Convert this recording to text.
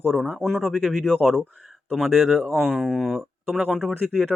করো না, অন্য টপিকে ভিডিও করো। তোমরা কন্ট্রোভার্সি ক্রিয়েটার।